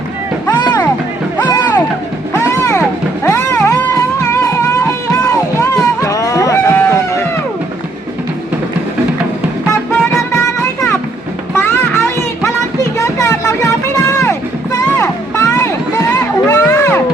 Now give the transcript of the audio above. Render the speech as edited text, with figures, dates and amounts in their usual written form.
เฮ้ เฮ้ เฮ้ เฮ้ เฮ้ เฮ้ เฮ้ สุดยอดท่านผู้ชมเลย ตบมือดังๆให้กับมาเอาอีกพลังจิตเยอะเกินเรายอมไม่ได้สู้ไปเดว้าว